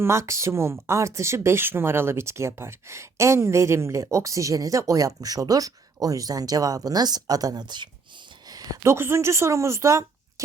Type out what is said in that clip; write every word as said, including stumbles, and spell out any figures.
Maksimum artışı beş numaralı bitki yapar. En verimli oksijeni de o yapmış olur. O yüzden cevabınız Adana'dır. Dokuzuncu sorumuzda.